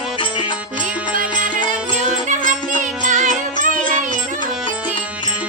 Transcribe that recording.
Limb नारळ घेऊन हाती काळूबाईला इनू किती.